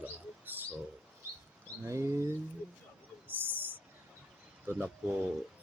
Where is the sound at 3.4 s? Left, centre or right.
Right.